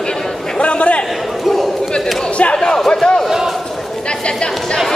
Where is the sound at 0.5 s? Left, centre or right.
Left.